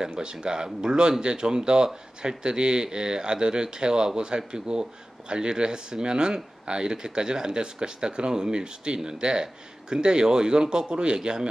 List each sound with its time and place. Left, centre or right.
0.1 s speech: right
11.1 s speech: right